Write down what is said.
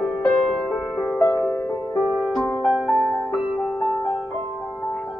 (no speech)